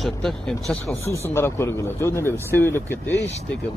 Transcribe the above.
Да эми чачкан суусун карап көргүлө, жөн эле бир себелеп кетти, эчтеке.